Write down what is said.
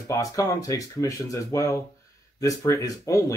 Boskong takes commissions as well. This print is only